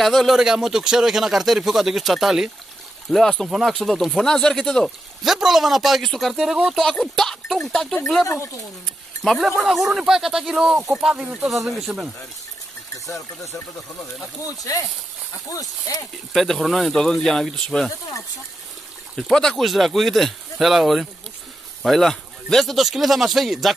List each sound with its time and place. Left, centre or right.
0.0 s speech: centre
3.1 s speech: centre
5.2 s speech: centre
9.2 s speech: centre
12.9 s speech: left
14.6 s speech: left
16.3 s speech: centre
19.3 s speech: centre